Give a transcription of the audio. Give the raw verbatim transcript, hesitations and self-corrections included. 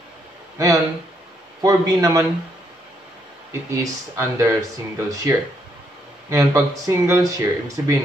Ngayon, for B naman, it is under single shear. Ngayon, pag single shear, ibig sabihin,